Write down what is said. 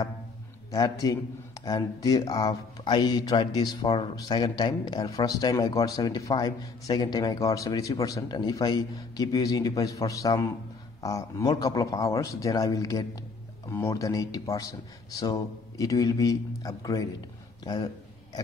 That thing. And I tried this for second time, and first time I got 75, second time I got 73%. And if I keep using device for some more couple of hours, then I will get more than 80%. So it will be upgraded.